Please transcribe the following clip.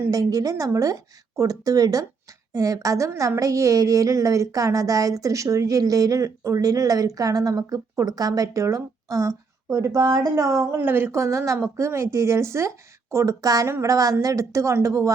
ഉണ്ടെങ്കിൽ നമ്മൾ കൊടുത്തു വിടും. അതും നമ്മുടെ ഈ ഏരിയയിലുള്ളവർക്കാണ്, അതായത് തൃശ്ശൂർ ജില്ലയിൽ ഉള്ളിലുള്ളവർക്കാണ് നമുക്ക് കൊടുക്കാൻ പറ്റുള്ളൂ. ഒരുപാട് ലോങ് ഉള്ളവർക്കൊന്നും നമുക്ക് മെറ്റീരിയൽസ് കൊടുക്കാനും ഇവിടെ വന്ന് എടുത്ത് കൊണ്ടുപോകാനും.